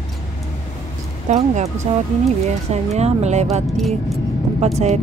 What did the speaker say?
Tahu nggak, pesawat ini biasanya melewati tempat saya.